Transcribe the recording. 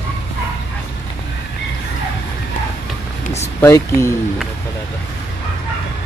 Spiky.